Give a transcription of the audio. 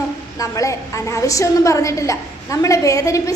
നമ്മളെ അനാവശ്യമൊന്നും പറഞ്ഞിട്ടില്ല, നമ്മളെ വേദനിപ്പിച്ചിട്ടില്ല.